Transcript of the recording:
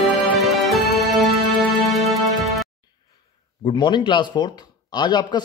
Good morning class fourth. आज आपका